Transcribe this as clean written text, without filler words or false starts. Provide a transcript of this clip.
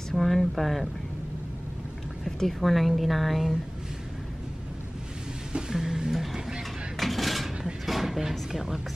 One, but $54.99. And that's what the basket looks